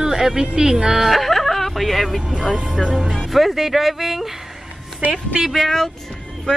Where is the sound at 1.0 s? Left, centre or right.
Centre.